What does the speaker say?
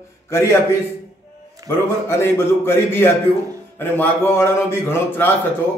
કરી આપીશ, બરોબર. અને એ બધું કરી બી આપ્યું અને માગવાવાળાનો બી ઘણો ત્રાસ હતો.